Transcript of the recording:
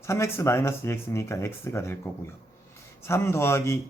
3x 마이너스 2x니까 x가 될 거고요. 3 더하기